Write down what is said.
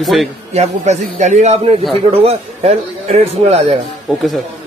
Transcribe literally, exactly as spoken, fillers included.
Fake. ये आपको पैसे डालिएगा आपने, जो फेक होगा रेड सिग्नल आ जाएगा। Okay sir.